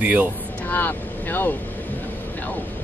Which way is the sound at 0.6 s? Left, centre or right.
Left.